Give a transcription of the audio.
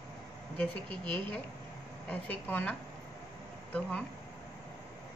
जैसे कि ये है ऐसे कोना, तो हम।